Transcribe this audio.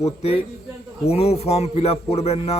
করতে কোনো form fill up করবেন না।